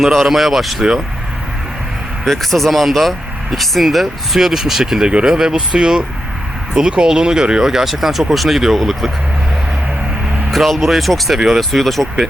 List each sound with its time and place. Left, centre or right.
0.1 s speech: centre
2.2 s speech: centre
5.0 s speech: centre
10.5 s speech: centre